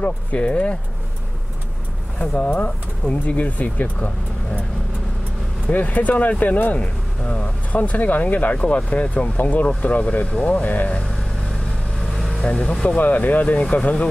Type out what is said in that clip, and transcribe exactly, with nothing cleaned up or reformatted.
부드럽게 차가 움직일 수 있게끔. 예. 회전할 때는 어, 천천히 가는 게 나을 것 같아. 좀 번거롭더라 그래도. 예. 자, 이제 속도가 내야 되니까 변속.